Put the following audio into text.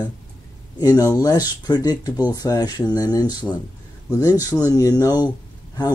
In a less predictable fashion than insulin. With insulin, you know how